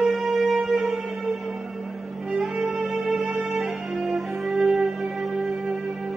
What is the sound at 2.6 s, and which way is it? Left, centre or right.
Music, centre.